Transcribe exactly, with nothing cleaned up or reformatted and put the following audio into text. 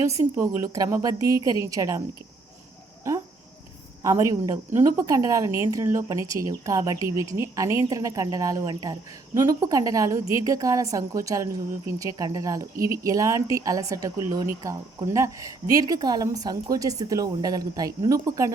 Myosin పోగులు క్రమబద్ధీకరించడానికి అమరి ఉండవు. నునుపు కండరాల నియంత్రణలో పనిచేయవు కాబట్టి వీటిని అనియంత్రణ కండరాలు అంటారు. నునుపు కండరాలు దీర్ఘకాల సంకోచాలను చూపించే కండరాలు. ఇవి ఎలాంటి అలసటకు లోని కాకుండా దీర్ఘకాలం సంకోచ స్థితిలో ఉండగలుగుతాయి. నునుపు కండ.